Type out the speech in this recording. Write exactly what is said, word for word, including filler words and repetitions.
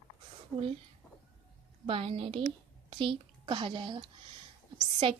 Full binary tree कहा जाएगा। अब।